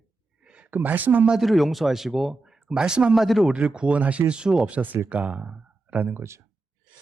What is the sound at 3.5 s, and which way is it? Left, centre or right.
Speech, right.